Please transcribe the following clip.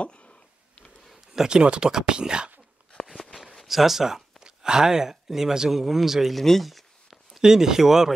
Lakini watoto wakapinda. Sasa haya ni mazungumzo ilmi, hii ni hiwaru.